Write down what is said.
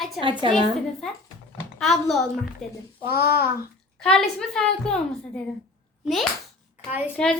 Açalım. Ne istedin sen? Abla olmak dedim. Aa. Kardeşimin sağlıklı olması dedim. Ne? Kardeşim.